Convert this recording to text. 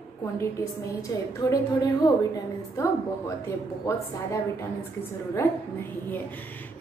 Quantities में ही चाहिए। थोड़े थोड़े हो विटामिन तो बहुत है, बहुत ज़्यादा विटामिन की ज़रूरत नहीं है।